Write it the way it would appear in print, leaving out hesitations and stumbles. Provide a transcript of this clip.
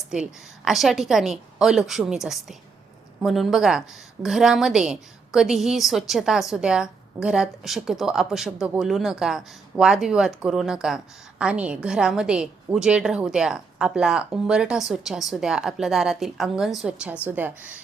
असतील अशा ठिकाणी अलक्ष्मीच असते. म्हणून बघा, घरामध्ये कधीही स्वच्छता असू द्या, घरात शक्यतो अपशब्द बोलू नका, वादविवाद करू नका आणि घरामध्ये उजेड राहू द्या, आपला उंबरठा स्वच्छ असू द्या, आपल्या दारातील अंगण स्वच्छ असू द्या.